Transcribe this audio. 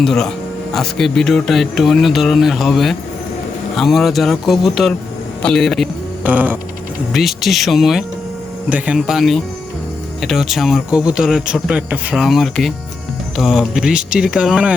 বন্ধুরা, আজকে ভিডিওটা একটু অন্য ধরনের হবে। আমরা যারা কবুতর পালি, তো বৃষ্টির সময় দেখেন পানি, এটা হচ্ছে আমার কবুতরের ছোট্ট একটা ফার্ম আর কি। তো বৃষ্টির কারণে।